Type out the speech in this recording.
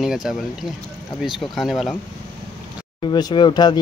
का चावल, ठीक है। अभी इसको खाने वाला हूँ। सुबह सुबह उठा दिया।